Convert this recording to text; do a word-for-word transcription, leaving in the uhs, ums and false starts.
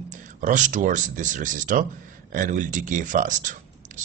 rush towards this resistor and will decay fast.